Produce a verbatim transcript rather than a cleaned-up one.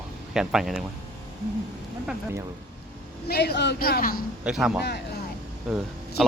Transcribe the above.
แขนปั่นกันยังวะ มันปั่น ไม่อยากรู้ ไม่เออท เอิร์กทำเหรอ ได้เออ เออ